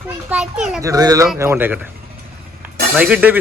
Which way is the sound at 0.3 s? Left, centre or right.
Centre.